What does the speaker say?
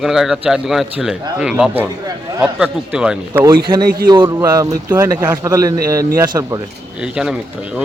ওখানকার একটা চায়ের দোকানের ছেলে, বাপন, সবটা টুকতে পারেনি। তা ওইখানেই কি ওর মৃত্যু হয় নাকি হাসপাতালে নিয়ে আসার পরে? এইখানে মৃত্যু হয়।